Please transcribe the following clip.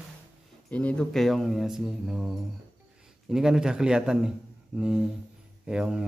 Ini tuh keongnya sini. No. Ini kan udah kelihatan nih. Ini keongnya.